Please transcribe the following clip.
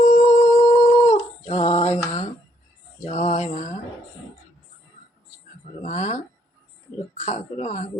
জয় মা, জয় মা, করো মা, রক্ষা করো মা।